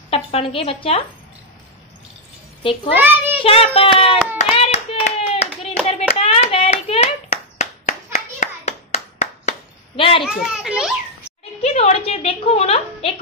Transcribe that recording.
टप्पणगे बच्चा। देखो, शाबाश, वैरी गुड गुरिंदर बेटा, very good, very good. अड़िक्की दौड़ च देखो हुण।